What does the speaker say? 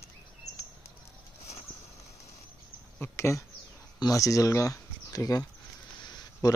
Okay, माचिस जल गया, ठीक है। पूरा।